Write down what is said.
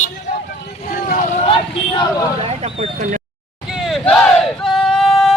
की.